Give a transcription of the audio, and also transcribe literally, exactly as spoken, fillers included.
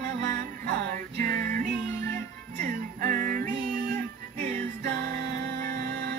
La la, our journey to Ernie is done.